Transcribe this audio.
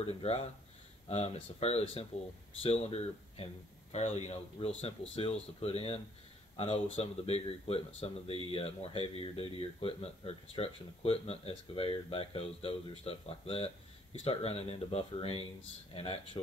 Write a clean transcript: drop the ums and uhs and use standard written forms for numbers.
And dry. It's a fairly simple cylinder and fairly, you know, real simple seals to put in. I know some of the bigger equipment, some of the more heavier duty equipment or construction equipment, excavators, backhoes, dozers, stuff like that, you start running into buffer rings and